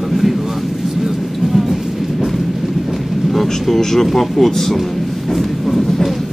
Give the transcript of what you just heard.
Так что уже покоцано.